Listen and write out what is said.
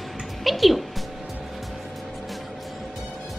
Thank you.